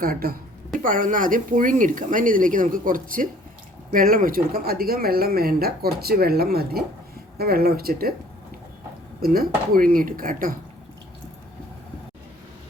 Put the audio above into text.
കേട്ടോ. ഈ പഴം ഒന്ന് ആദ്യം പുഴുങ്ങിയെടുക്കാം. അതിന് ഇതിലേക്ക് നമുക്ക് കുറച്ച് വെള്ളം ഒഴിച്ച് കൊടുക്കാം. അധികം വെള്ളം വേണ്ട, കുറച്ച് വെള്ളം മതി. ആ വെള്ളം ഒഴിച്ചിട്ട് ഒന്ന് പുഴുങ്ങിയെടുക്കാം കേട്ടോ.